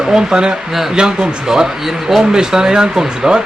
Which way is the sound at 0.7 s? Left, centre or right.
Centre.